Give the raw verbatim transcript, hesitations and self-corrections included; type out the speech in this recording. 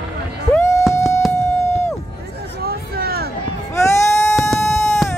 Woo! This is awesome.